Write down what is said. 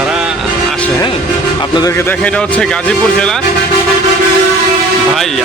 তারা আসে। হ্যাঁ, আপনাদেরকে দেখা, এটা হচ্ছে গাজীপুর জেলা। ভাই।